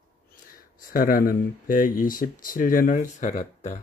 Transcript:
사라는 127년을 살았다.